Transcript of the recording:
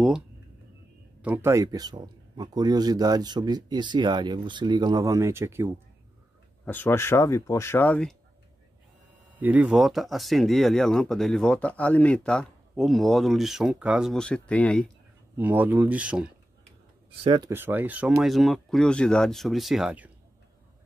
Então tá aí, pessoal, uma curiosidade sobre esse rádio. Aí você liga novamente aqui a sua chave, pós-chave, ele volta a acender ali a lâmpada, ele volta a alimentar o módulo de som, caso você tenha aí um módulo de som. Certo, pessoal? Aí só mais uma curiosidade sobre esse rádio.